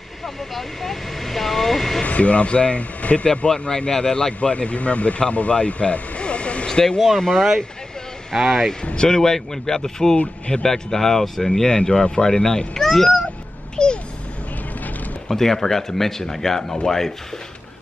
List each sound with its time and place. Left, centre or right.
0.6 s speech: centre
2.0 s speech: left
3.4 s speech: left
6.7 s speech: centre
8.4 s speech: centre
8.9 s speech: centre
13.8 s a sound: left
15.2 s speech: centre